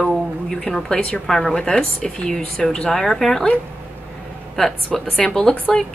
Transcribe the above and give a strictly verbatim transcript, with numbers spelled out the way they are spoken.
You can replace your primer with this if you so desire, apparently. That's what the sample looks like.